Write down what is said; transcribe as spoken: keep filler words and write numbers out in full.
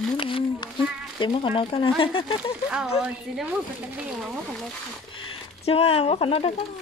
Chị mới còn đâu có nè. Ờ, chị đang muốn cái gì mà mất còn đâu. Chứ mà mất còn đâu đó.